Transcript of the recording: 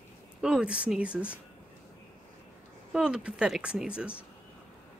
Oh, the sneezes. Oh, the pathetic sneezes.